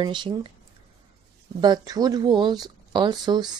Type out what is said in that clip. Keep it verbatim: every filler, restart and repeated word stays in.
Furnishing, but wood walls also.